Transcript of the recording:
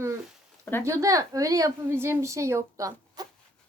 Bırak. Videoda öyle yapabileceğim bir şey yoktu.